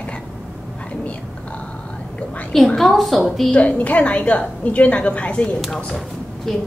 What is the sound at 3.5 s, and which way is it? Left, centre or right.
A woman's voice, left.